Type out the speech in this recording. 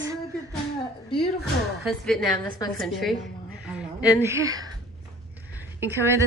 Look at that. Beautiful. That's Vietnam. That's my country. Vietnam. I love it. And here, you can come in.